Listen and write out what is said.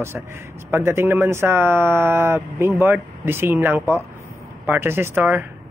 Pagdating naman sa main board, the same lang po. Power transistor,